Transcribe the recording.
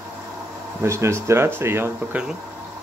Начнет стираться, я вам покажу.